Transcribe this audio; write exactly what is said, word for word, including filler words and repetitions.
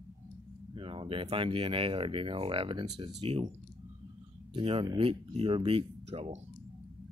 You know, they find D N A or they know evidence it's you, then you're in deep, you're in deep trouble.